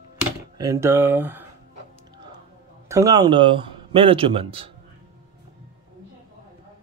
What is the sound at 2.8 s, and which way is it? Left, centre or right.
Speech, centre.